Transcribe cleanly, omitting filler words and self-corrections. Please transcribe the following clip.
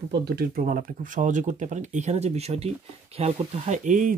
উপপাদ্যটির প্রমাণ আপনি খুব সহজে করতে পারেন। এখানে যে বিষয়টি খেয়াল করতে হয়, এই